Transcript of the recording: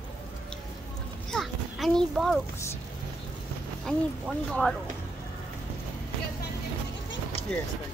Yeah, I need bottles. I need one bottle. Yes.